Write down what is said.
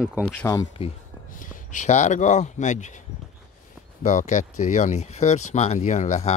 Hongkong Sampi sárga, megy be a kettő Jani First Mind, jön le.